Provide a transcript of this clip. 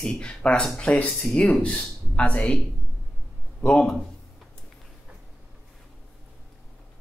But as a place to use as a Roman.